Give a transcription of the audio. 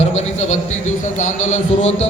परभणीचं 32 दिवसाचं आंदोलन सुरू होतं.